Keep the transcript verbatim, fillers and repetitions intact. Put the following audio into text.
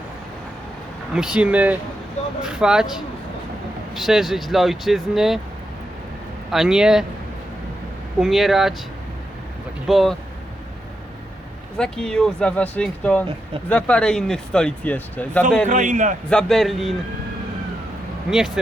Musimy trwać, przeżyć dla ojczyzny, a nie umierać, bo za Kijów, za Waszyngton, za parę innych stolic jeszcze. Za, Za Berlin, Ukrainę. Za Berlin. Nie chcę.